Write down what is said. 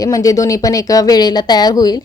म्हणजे दोन्ही पण एका वेळेला तयार होईल.